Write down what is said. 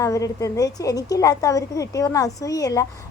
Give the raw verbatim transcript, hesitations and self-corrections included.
അവരുടെ അടുത്ത്. എന്താ വെച്ചാൽ എനിക്കില്ലാത്ത അവർക്ക് കിട്ടി പറഞ്ഞാൽ അസൂയയല്ല.